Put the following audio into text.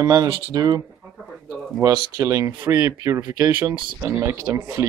I managed to do was killing 3 purifications and make them flee.